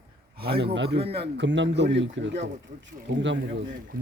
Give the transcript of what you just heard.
아이고, 나는 나주 그러면 널리 금남동이 그래도 공개하고 좋죠. 동사무소. 예, 예.